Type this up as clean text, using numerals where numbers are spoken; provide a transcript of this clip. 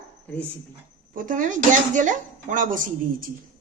Recipe. প্রথমে আমি gas জেলে কড়া বসিয়ে দিয়েছি।